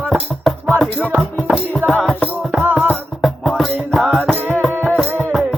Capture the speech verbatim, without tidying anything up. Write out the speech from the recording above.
মাটির পিঞ্জিরায় সোনার ময়না রে।